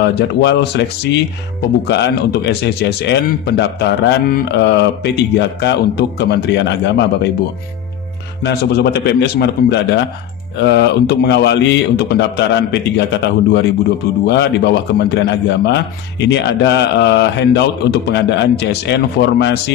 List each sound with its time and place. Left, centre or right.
0.0 s a man's voice: left
8.5 s a man's voice: left